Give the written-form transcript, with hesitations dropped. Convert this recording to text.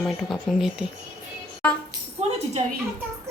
Tomato कापून घेते. कोणाची चावी?